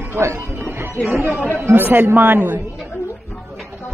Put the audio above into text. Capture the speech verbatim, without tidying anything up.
Miselmani.